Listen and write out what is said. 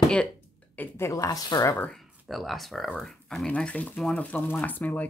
They last forever. They last forever. I mean, I think one of them lasts me like